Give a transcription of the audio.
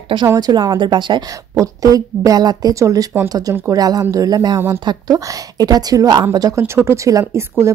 একটা সময় ছিল আমাদের বাসায় প্রত্যেক বেলাতে 40-50 জন করে আলহামদুলিল্লাহ মেহমান থাকতো। এটা ছিল আমরা যখন ছোট ছিলাম, স্কুলে।